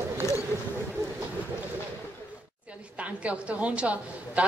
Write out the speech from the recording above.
Ich danke auch der Rundschau.